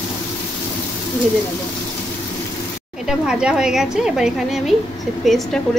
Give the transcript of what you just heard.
ভেজে নেব। এটা ভাজা হয়ে গেছে। এবার এখানে আমি সে পেস্টটা করে।